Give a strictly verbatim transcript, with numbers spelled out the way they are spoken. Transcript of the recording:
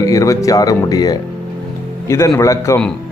இருபத்தி ஆறு முடிய. இதன் விளக்கம்.